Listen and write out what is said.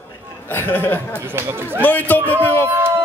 No i to by było.